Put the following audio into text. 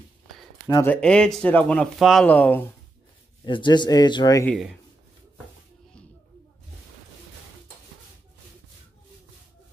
Now the edge that I want to follow is this edge right here.